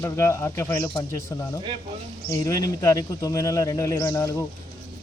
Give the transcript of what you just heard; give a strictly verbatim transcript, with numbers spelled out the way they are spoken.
గా ఆర్కేఫైలో పనిచేస్తున్నాను. ఇరవై ఎనిమిది తారీఖు తొమ్మిది నెల రెండు వేల ఇరవై నాలుగు.